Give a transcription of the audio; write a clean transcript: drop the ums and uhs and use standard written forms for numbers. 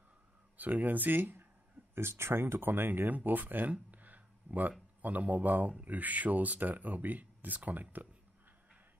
So you can see it's trying to connect again, both end, but on the mobile it shows that it will be disconnected.